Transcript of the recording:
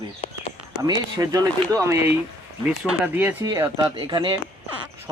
আমি সেজন্য কিন্তু আমি এই মিশ্রণটা দিয়েছি, অর্থাৎ এখানে।